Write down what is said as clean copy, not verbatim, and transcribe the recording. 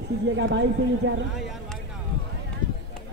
कीजिएगा भाई से ये चार।